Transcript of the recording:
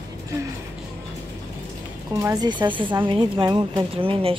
Cum v-am zis, astăzi am venit mai mult pentru mine.